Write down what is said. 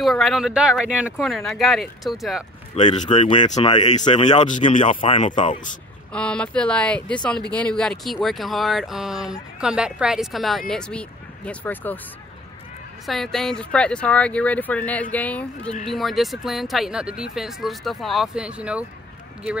Were right on the dot, right there in the corner, and I got it. Toe tap. Ladies, great win tonight, 8-7. Y'all just give me y'all final thoughts. I feel like this on the beginning, we got to keep working hard. Come back to practice, come out next week against First Coast. Same thing, just practice hard, get ready for the next game. Just be more disciplined, tighten up the defense, little stuff on offense, you know. Get ready.